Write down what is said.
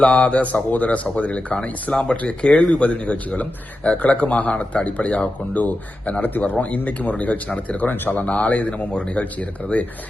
இல்லாத சகோதர சகோதரிகளுக்கான இஸ்லாம் பற்றிய கேள்வி பதில் நிகழ்ச்சிகளும் கிழக்கு மாகாணத்தை அடிப்படையாக கொண்டு நடத்தி வர்றோம். இன்னைக்கும் ஒரு நிகழ்ச்சி நடத்தியிருக்கிறோம். இன்ஷா அல்லாஹ் நாளைய தினமும் ஒரு நிகழ்ச்சி இருக்கிறது.